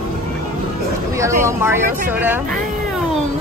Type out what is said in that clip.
We got a little Mario soda. Damn.